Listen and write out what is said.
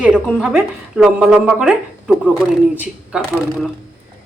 এরকমভাবে লম্বা লম্বা করে টুকরো করে নিয়েছি কাঁকরোলগুলো।